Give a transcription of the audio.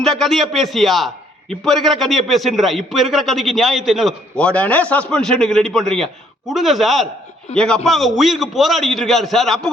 இந்த கதையை பேசியா? இப்ப இருக்கிற கதையை பேசுன்ற, இப்ப இருக்கிற கதைக்கு நியாயத்தை என்ன? உடனே சஸ்பென்ஷனுக்கு ரெடி பண்றீங்க. கொடுங்க சார். எங்க அப்பா அங்க உயிருக்கு போராடிக்கிட்டு இருக்காரு சார். அப்ப.